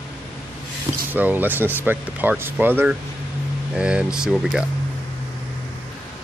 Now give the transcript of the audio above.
So let's inspect the parts further and see what we got.